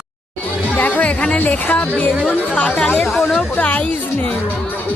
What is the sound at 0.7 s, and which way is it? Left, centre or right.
Music, left.